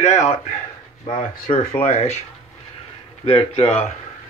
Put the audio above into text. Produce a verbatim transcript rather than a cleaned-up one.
Out by Sir Flash that uh,